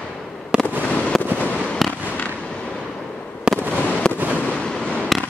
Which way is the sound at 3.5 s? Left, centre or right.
Right.